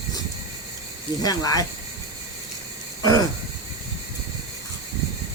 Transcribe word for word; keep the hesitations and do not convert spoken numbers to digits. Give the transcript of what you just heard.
กินแห้งหลาย